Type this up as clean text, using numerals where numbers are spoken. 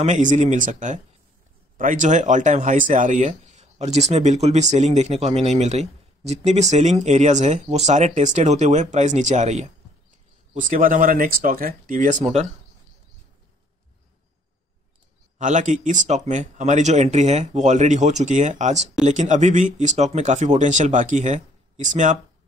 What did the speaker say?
हमें इजीली मिल सकता है। प्राइस जो है all time high से आ रही है और जिसमें बिल्कुल भी सेलिंग देखने को हमें नहीं मिल रही। जितनी भी सेलिंग एरियाज है वो सारे टेस्टेड होते हुए प्राइस नीचे आ रही है। उसके बाद हमारा नेक्स्ट स्टॉक है TVS motor. हालांकि इस स्टॉक में हमारी जो एंट्री है वो ऑलरेडी हो चुकी है आज, लेकिन अभी भी इस स्टॉक में काफ़ी पोटेंशियल बाकी है। इसमें आप